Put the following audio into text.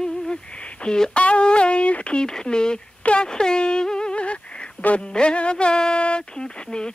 He always keeps me guessing, but never keeps me.